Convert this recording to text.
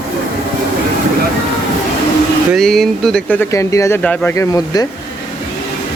তো এদিকে কিন্তু দেখতে পাচ্ছ ক্যান্টিন আছে ড্রাই পার্কের মধ্যে।